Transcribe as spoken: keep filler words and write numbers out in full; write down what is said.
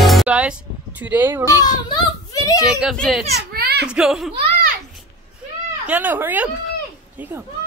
Guys, today we're Oh, no video. Jacob's it. Let's go. One, two, Yeah, no, hurry up. Here you go.